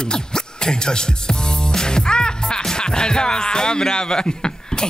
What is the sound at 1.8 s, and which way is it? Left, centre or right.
Music, left.